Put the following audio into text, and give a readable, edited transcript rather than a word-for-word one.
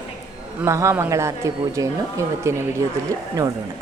ಮಹಾಮಂಗಳಾರತಿ ಪೂಜೆಯನ್ನು ಇವತ್ತಿನ ವಿಡಿಯೋದಲ್ಲಿ ನೋಡೋಣ.